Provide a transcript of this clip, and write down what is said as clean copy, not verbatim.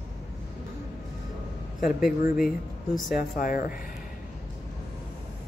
Got a big ruby, blue sapphire.